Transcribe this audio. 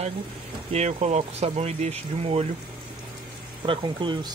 E aí eu coloco o sabão e deixo de molho para concluir o